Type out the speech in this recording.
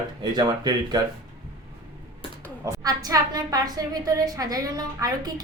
এই যে আমার ক্রেডিট কার্ড। আচ্ছা, আপনার পার্সের ভিতরে সাজার জন্য আরো কি।